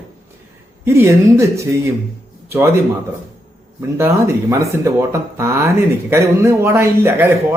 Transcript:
ഇനി എന്ത് ചെയ്യും? ചോദ്യം മാത്രം. മിണ്ടാതിരിക്കും. മനസ്സിന്റെ ഓട്ടം താനേ നിൽക്കും. കാര്യം ഒന്നും ഓടാനില്ല. കാര്യം.